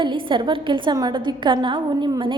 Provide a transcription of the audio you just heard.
ಅಲ್ಲಿ ಸರ್ವರ್ ಕೆಲಸ ಮಾಡೋದಕ್ಕೆ ನಾವು ನಿಮ್ಮ ಮನೆ.